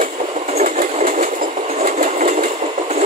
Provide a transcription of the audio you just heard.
(no speech)